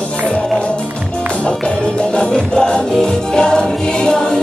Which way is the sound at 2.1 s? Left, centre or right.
Centre.